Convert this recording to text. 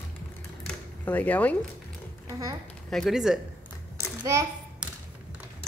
Are they going? Uh-huh. How good is it? Best.